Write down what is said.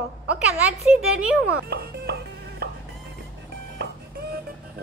Okay, let's see the new one.